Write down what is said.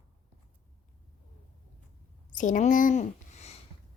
สีน้ำเงิน